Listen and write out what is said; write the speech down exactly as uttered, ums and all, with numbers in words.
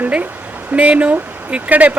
అండి. నేను ఇక్కడే.